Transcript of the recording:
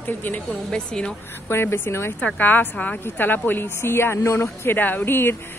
Que él tiene con un vecino, con el vecino de esta casa. Aquí está la policía, no nos quiere abrir.